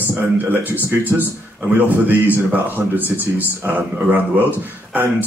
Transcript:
And electric scooters, and we offer these in about 100 cities around the world. And